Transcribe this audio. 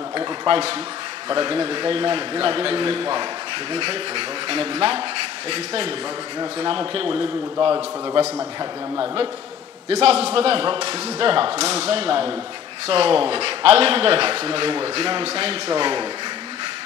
Overprice you, but at the end of the day, man, if they're not giving me, they're gonna pay for it, bro. And if not, they can stay here, bro. You know what I'm saying? I'm okay with living with dogs for the rest of my goddamn life. Look, this house is for them, bro. This is their house. You know what I'm saying? Like, so I live in their house, in other words. You know what I'm saying? So.